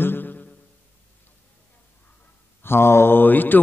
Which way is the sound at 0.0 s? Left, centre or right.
Left.